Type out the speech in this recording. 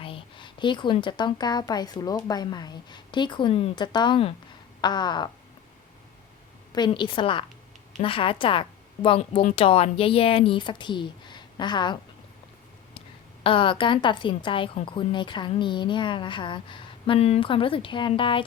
ที่คุณจะต้องก้าวไปสู่โลกใบใหม่ ที่คุณจะต้อง เป็นอิสระ นะคะจากวงจรแย่ๆนี้สักทีนะคะ การตัดสินใจของคุณในครั้งนี้เนี่ยนะคะ มันความรู้สึกที่แอนได้